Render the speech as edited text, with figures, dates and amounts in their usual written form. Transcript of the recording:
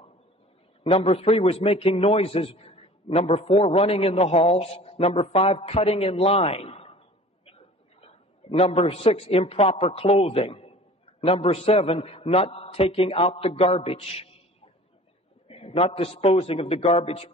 Number 3 was making noises. Number 4, running in the halls. Number 5, cutting in line. Number 6, improper clothing. Number 7, not taking out the garbage, not disposing of the garbage.